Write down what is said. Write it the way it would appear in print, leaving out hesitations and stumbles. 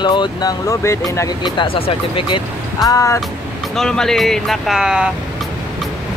Load ng lubid ay nakikita sa certificate at normally naka